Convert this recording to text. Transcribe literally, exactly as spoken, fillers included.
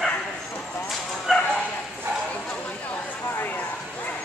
You're gonna come back.